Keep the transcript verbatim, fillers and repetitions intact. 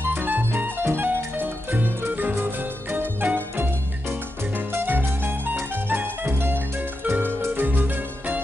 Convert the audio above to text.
(no speech)